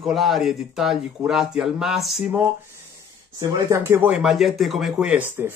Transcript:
E dettagli curati al massimo. Se volete anche voi magliette come queste,